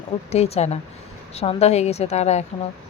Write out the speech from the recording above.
উঠতেই চায় না। সন্ধ্যা হয়ে গেছে, তারা এখনও।